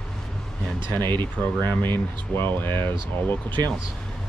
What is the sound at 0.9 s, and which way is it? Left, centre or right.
Speech, left.